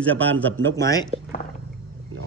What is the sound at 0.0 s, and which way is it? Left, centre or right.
A man's voice, centre.